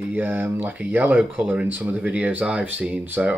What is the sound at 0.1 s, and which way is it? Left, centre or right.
Speech, right.